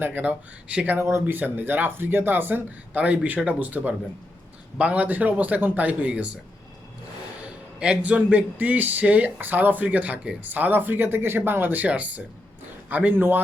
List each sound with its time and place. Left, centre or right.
0.0 s speech: right
0.9 s speech: right
1.4 s speech: right
7.8 s speech: centre